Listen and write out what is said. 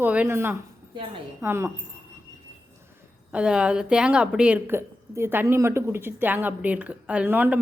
வேணும்னா. ஆமாம், அதில் தேங்காய் அப்படியே இருக்குது. இது தண்ணி மட்டும் குடிச்சிட்டு தேங்காய் அப்படியே இருக்குது. அதில் நோண்ட.